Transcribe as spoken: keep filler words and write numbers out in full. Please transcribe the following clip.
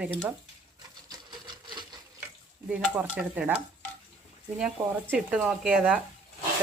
വരുമ്പം ഇതിന് കുറച്ചെടുത്തിടാം. ഇത് ഞാൻ കുറച്ചിട്ട് നോക്കിയതാ.